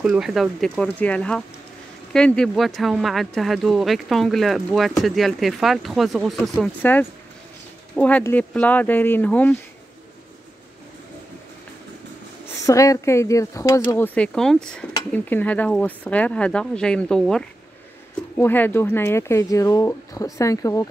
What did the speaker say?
كل وحده والديكور ديالها. كاين des boîtes ها هما عاد هادو rectangle boîte ديال تيفال 3.76. وهاد les plats دايرينهم الصغير كيدير 3.50، يمكن هذا هو الصغير، هذا جاي مدور. وهادو هنايا كيديروا 5.